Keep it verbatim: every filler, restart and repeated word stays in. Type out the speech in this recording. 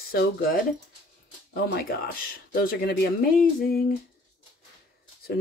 So good. Oh my gosh, those are gonna be amazing. So